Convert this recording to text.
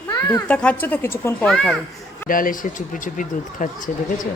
দুধটা খাচ্ছ তো, কিছুক্ষণ পর খাবে। বিড়াল এসে চুপি চুপি দুধ খাচ্ছে, দেখেছো?